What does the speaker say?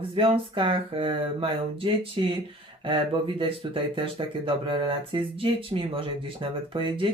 W związkach, mają dzieci, bo widać tutaj też takie dobre relacje z dziećmi, może gdzieś nawet pojedziecie.